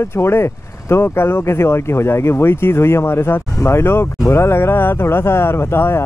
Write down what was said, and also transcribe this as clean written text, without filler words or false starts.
छोड़े तो कल वो किसी और की हो जाएगी। वही चीज़ हुई हमारे साथ। भाई लोग बुरा लग रहा है यार थोड़ा सा यार, बताओ यार।